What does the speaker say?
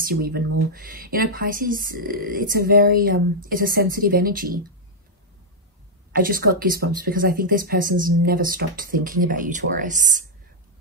You even more. You know, Pisces, it's a very, it's a sensitive energy. I just got goosebumps because I think this person's never stopped thinking about you, Taurus.